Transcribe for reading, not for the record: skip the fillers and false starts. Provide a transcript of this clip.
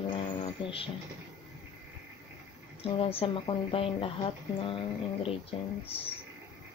Na natin siya hanggang sa makombine lahat ng ingredients.